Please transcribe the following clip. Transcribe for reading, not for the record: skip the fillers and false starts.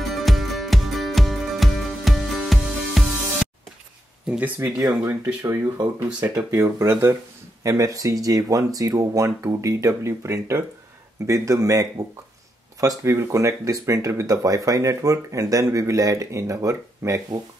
In this video, I'm going to show you how to set up your Brother MFC-J1012DW printer with the MacBook. First, we will connect this printer with the Wi-Fi network and then we will add in our MacBook.